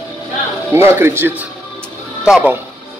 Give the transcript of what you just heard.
Não acredito. Tá bom.